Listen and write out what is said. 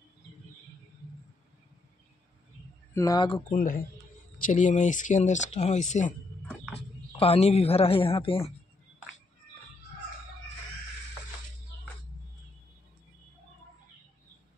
नाग कुंड है। चलिए मैं इसके अंदर चलता हूँ। इसे पानी भी भरा है यहाँ पे।